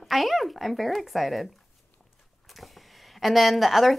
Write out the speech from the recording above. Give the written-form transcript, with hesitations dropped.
I am. I'm very excited. And then the other